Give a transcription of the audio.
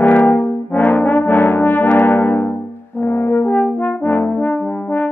(no speech)